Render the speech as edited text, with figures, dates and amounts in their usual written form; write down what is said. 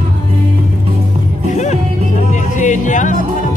Si Enya.